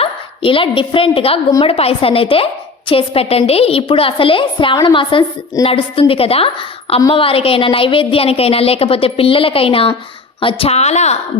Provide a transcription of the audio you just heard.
ఇలా డిఫరెంట్గా గుమ్మడి పాయసాన్ని అయితే చేసి పెట్టండి. ఇప్పుడు అసలే శ్రావణ మాసం నడుస్తుంది కదా, అమ్మవారికైనా నైవేద్యానికైనా లేకపోతే పిల్లలకైనా చాలా.